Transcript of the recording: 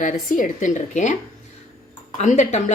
அரிசி எடுத்துன்னு இருக்கேன். அந்த டம்ளர்.